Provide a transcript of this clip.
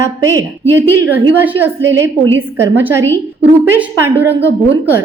पेण येथील रहिवाशी असलेले पोलीस कर्मचारी रुपेश पांडुरंग भोनकर.